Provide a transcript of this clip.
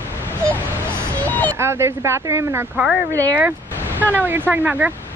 Oh, there's a bathroom in our car over there. I don't know what you're talking about, girl.